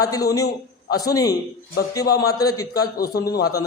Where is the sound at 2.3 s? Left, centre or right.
Centre.